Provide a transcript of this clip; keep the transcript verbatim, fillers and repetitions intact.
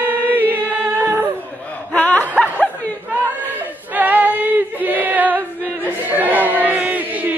You. Happy birthday, dear Mister Richie.